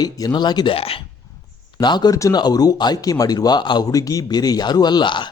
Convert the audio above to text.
ಎನ್ನಲಾಗಿದೆ. ನಾಗಾರ್ಜುನ ಅವರು ಆಯ್ಕೆ ಮಾಡಿರುವ ಆ ಹುಡುಗಿ ಬೇರೆ ಯಾರೂ ಅಲ್ಲ.